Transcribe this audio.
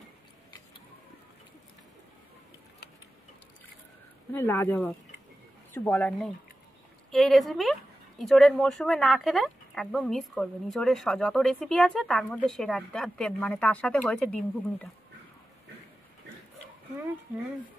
মানে লাজবাব, কিছু বলার নেই। এই রেসিপি ইঁচড়ের মরশুমে না খেলে একদম মিস করবেন। ইঁচড়ের যত রেসিপি আছে তার মধ্যে সেরা, মানে তার সাথে হয়েছে ডিম ঘুগনিটা। হুম হুম।